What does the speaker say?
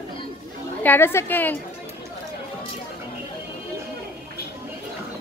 13 second.